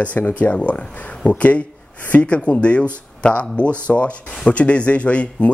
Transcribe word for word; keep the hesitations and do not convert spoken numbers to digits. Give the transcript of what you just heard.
Acontecendo aqui agora, ok? Fica com Deus, tá? Boa sorte. Eu te desejo aí muito.